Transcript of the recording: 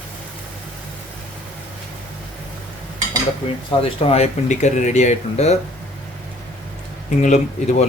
നമ്മുടെ സ്വാദിഷ്ടമായ പിണ്ടിക്കറി റെഡി ആയിട്ടുണ്ട്. നിങ്ങളും ഇതുപോലെ.